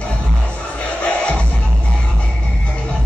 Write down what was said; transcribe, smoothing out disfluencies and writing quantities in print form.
(no speech)